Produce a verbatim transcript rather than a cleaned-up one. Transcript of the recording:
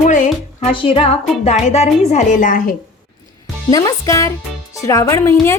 मुळे हा शिरा खूप दाणेदारही झालेला आहे. नमस्कार. श्रावण महिन्यात.